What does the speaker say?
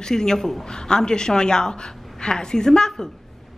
Season your food. I'm just showing y'all how I season my food.